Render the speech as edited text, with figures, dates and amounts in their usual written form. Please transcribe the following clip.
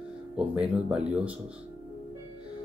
o menos valiosos.